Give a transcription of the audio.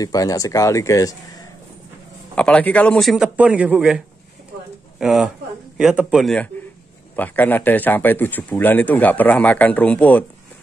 Banyak sekali guys. Apalagi kalau musim tebon gitu Bu nggih. Ya tebon ya. Bahkan ada sampai 7 bulan itu nggak pernah makan rumput.